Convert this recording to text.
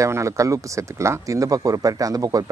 தேவையான கல்லுப்பு சேர்த்துக்கலாம். இந்த பக்கம் ஒரு பரட்டை, அந்த பக்கம் ஒரு.